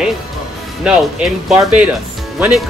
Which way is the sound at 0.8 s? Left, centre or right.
Centre.